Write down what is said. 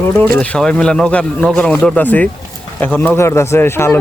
সবাই মিলে নৌকার মধ্যে উঠতাছি। এখন নৌকা উঠতেছে।